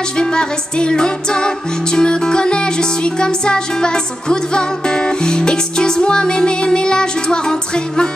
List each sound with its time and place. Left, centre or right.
0.2 s music: centre